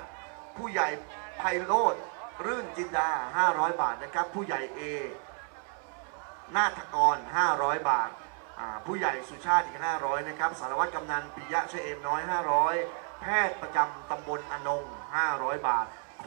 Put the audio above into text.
ผู้ใหญ่ไพโรธรื่นจินดา 500 บาทนะครับ ผู้ใหญ่เอ นาถกร 500 บาท ผู้ใหญ่สุชาติอีก 500 นะครับ สารวัตรกำนันปิยะเชเอมน้อย 500 แพทย์ประจำตำบลอนง 500 บาท